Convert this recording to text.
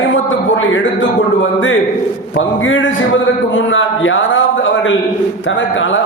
கனிமத்து பொருளை எடுத்துக்கொண்டு வந்து பங்கீடு செய்வதற்கு முன்னால் யாராவது அவர்கள் தனக்கு